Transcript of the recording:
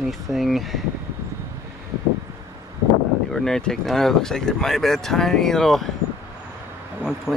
Anything out of the ordinary take note. It looks like there might have been a tiny little, at one point.